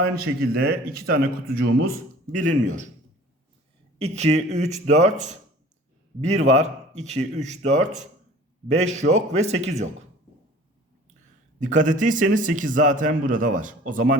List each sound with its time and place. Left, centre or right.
0.2 s speech: right
3.9 s speech: right
11.6 s speech: right